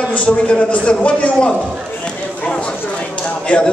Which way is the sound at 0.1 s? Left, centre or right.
Left.